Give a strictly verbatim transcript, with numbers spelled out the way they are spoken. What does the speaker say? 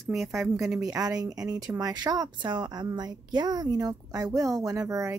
Me if I'm gonna be adding any to my shop, so I'm like, yeah, you know, I will whenever I